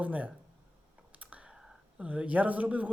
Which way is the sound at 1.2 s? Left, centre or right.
Right.